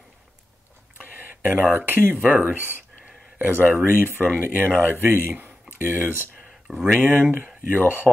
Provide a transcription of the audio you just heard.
And our key verse, as I read from the NIV, is rend your